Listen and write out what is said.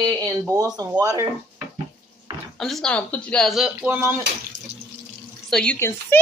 And boil some water. I'm just gonna put you guys up for a moment so you can see.